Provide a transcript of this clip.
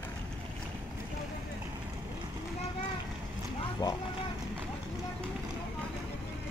वाह।